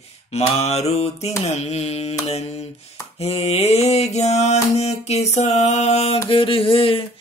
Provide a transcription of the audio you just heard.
मारुति नंदन। हे ज्ञान के सागर है।